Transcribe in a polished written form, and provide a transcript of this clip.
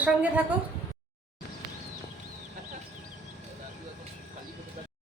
সঙ্গে থাকো।